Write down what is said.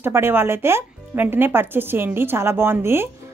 ఇష్టపడే వాళ్ళైతే వెంటనే పర్చేస్ చేయండి, చాలా బాగుంది.